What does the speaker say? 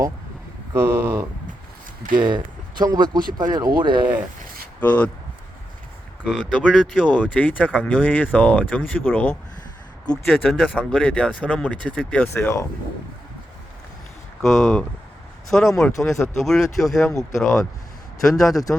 그 이제 1998년 5월에 그 WTO 제2차 각료회의에서 정식으로 국제 전자상거래에 대한 선언문이 채택되었어요. 그 선언문을 통해서 WTO 회원국들은 전자적